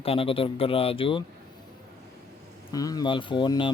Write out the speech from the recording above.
కనకదుర్గరాజు. వాళ్ళ ఫోన్.